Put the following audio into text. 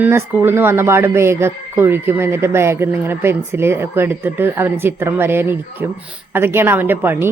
സ്കൂളിൽ നിന്ന് വന്നപാട് ബാഗൊക്കെ ഒഴിക്കും. എന്നിട്ട് ബാഗിൽ നിന്ന് ഇങ്ങനെ പെൻസിൽ ഒക്കെ എടുത്തിട്ട് അവന് ചിത്രം വരയാനിരിക്കും. അതൊക്കെയാണ് അവന്റെ പണി.